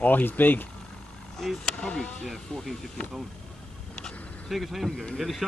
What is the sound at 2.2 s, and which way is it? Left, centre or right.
Speech, centre.